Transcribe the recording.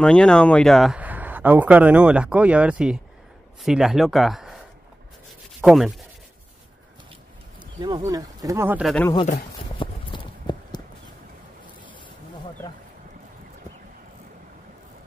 Mañana vamos a ir a buscar de nuevo las coy a ver si las locas comen. Tenemos una, tenemos otra, tenemos otra. Tenemos otra.